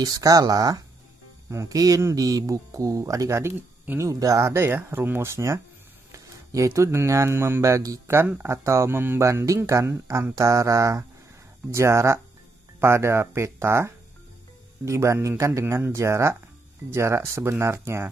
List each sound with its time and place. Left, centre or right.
0.0 s speech: right
1.5 s speech: right
2.1 s speech: right
8.1 s speech: right
15.6 s speech: right
15.9 s speech: right